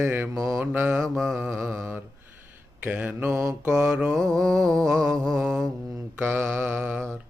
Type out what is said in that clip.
মন আমার, কেন করো অহংকার?